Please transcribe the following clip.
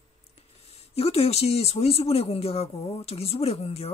이것도 역시 소인수분해 공격하고 적인수분해 공격.